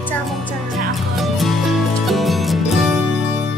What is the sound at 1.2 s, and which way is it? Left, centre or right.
Music, centre.